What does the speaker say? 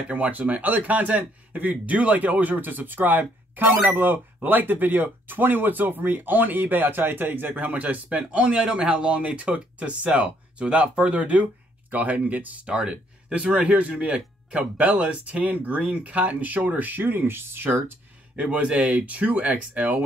And watch some of my other content. If you do like it, always remember to subscribe, comment down below, like the video. 20 what sold for me on eBay. I'll try to tell you exactly how much I spent on the item and how long they took to sell. So without further ado, go ahead and get started. This one right here is going to be a Cabela's tan green cotton shoulder shooting shirt. It was a 2XL.